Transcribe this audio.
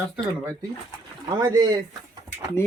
আসতে কেন ভাই তুই? আমাদের।